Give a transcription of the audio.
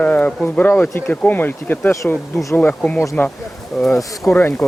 Позбирали тільки комель, тільки те, що дуже легко можна скоренько.